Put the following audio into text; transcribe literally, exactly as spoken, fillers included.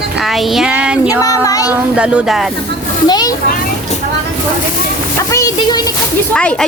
Ayan yung daludan. Nay! Apay, di yung inikat. Ay, ay.